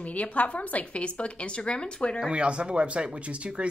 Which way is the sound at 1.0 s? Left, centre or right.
Left.